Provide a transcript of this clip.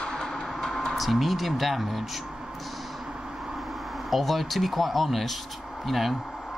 See, medium damage. Although, to be quite honest, you know,